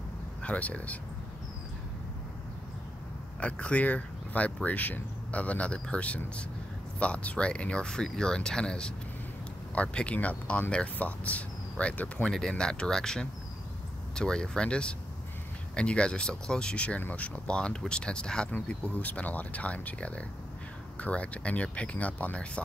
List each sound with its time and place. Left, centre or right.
0.4 s speech: centre
3.3 s speech: centre